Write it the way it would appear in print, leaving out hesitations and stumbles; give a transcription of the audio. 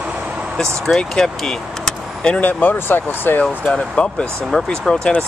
This is Greg Koepke, Internet Motorcycle Sales down at Bumpus in Murfreesboro, Tennessee.